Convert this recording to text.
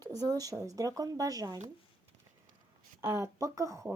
Залишилось дракон бажань, Покахонтас.